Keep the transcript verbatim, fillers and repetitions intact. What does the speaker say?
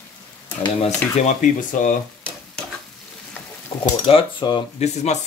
And then I see here, my people, so cook out that. So this is my